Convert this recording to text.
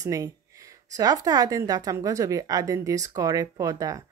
So after adding that, I'm going to be adding this curry powder.